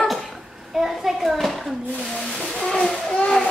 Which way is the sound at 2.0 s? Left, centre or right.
Centre.